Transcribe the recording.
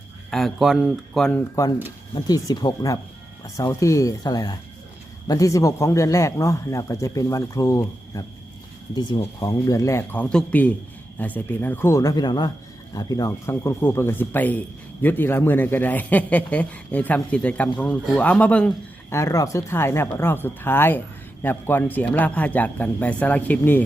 ก่อนวันที่ 16 นะครับ เสาร์ที่เท่าไหร่ล่ะ วันที่ 16 ของเดือนแรกเนาะนะครับก็จะเป็นวันครูนะครับ วันที่ 16 ของเดือนแรกของทุกปีจะเป็นวันครูเนาะพี่น้องเนาะพี่น้องข้างคุณครูเพิ่นก็สิไปหยุดอีกละมื้อนึงก็ได้ ในทำกิจกรรมของคุณครูเอามาเบิ่งรอบสุดท้ายนะครับรอบสุดท้ายนะครับก่อนเสียมลาพาจากกันไปสำหรับคลิปนี้